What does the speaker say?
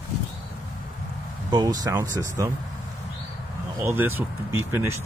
Bose sound system. All this will be finished.